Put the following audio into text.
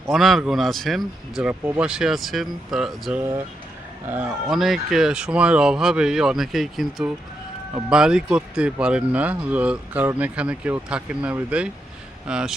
অনার্গণ আছেন, যারা প্রবাসী আছেন, যারা অনেক সময়ের অভাবেই অনেকেই কিন্তু বাড়ি করতে পারেন না, কারণ এখানে কেউ থাকেন না বিধায়।